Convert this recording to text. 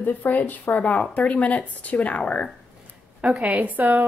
The fridge for about 30 minutes to an hour. Okay, so